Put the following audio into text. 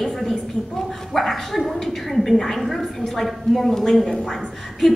For these people, we're actually going to turn benign groups into like more malignant ones. People